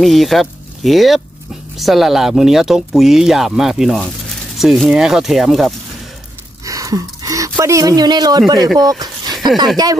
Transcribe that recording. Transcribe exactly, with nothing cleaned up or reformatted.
มีอีกครับเก็บ สละลามือนี้ทงปุ๋ยยามมากพี่น้องซื้อแหเขาแถมครับ พอดีมันอยู่ในรถบริโภคตั้งใจ